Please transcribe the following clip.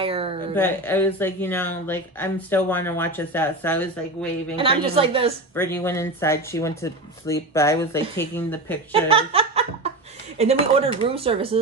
But I was like, you know, like, I'm still want to watch us out. So I was like waving. And I'm just like this. Brittany went inside. She went to sleep. But I was like taking the pictures. And then we ordered room service.